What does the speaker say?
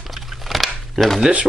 Now this